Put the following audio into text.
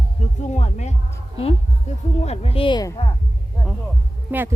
ถืกซุงวดไหม หึ ถืกซุงวดไหม ที่ ค่ะ อ๋อ แม่ถ